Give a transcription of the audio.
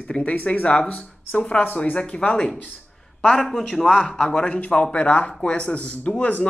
e 36 avos são frações equivalentes. Para continuar, agora a gente vai operar com essas duas